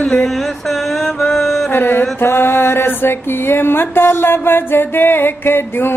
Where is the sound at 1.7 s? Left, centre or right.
Left.